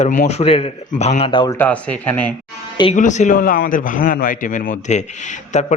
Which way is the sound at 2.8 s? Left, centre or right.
Left.